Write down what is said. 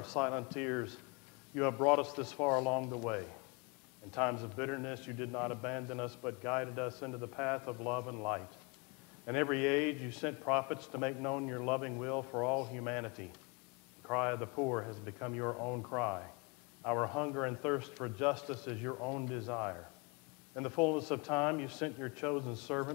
Silent tears, you have brought us this far along the way. In times of bitterness, you did not abandon us, but guided us into the path of love and light. In every age, you sent prophets to make known your loving will for all humanity. The cry of the poor has become your own cry. Our hunger and thirst for justice is your own desire. In the fullness of time, you sent your chosen servant.